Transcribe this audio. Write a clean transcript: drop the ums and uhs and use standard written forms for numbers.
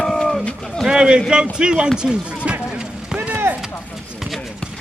There we go, 2-1-2.